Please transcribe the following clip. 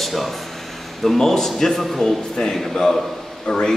Stuff. The most difficult thing about arranging.